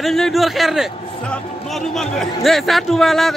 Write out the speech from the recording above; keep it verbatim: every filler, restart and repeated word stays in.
Dañ lay dóor xeer de. Non, du man de. Mais Sa Touba laa.